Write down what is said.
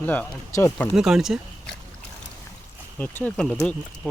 അല്ല, ഉച്ച വലിപ്പമുണ്ട്. ഒന്ന് കാണിച്ചേ. ഉച്ച വലിപ്പമുണ്ട് ഇത്.